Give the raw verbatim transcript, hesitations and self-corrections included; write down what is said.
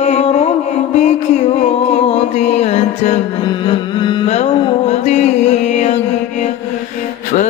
ربك راضية مرضية.